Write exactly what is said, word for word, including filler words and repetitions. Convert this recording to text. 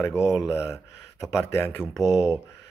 Gol, fa parte anche un po'